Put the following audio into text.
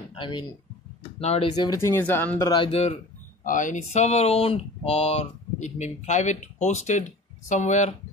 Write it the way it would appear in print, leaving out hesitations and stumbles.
I mean, nowadays everything is under either any server owned or it may be private hosted somewhere.